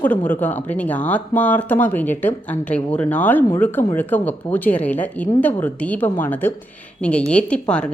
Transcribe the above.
கொடு முருகா அப்படின்னு நீங்கள் ஆத்மார்த்தமாக வேண்டிட்டு அன்றைய ஒரு நாள் முழுக்க முழுக்க உங்கள் பூஜை அறையில் இந்த ஒரு தீபமானது நீங்கள் ஏற்றி பாருங்கள்.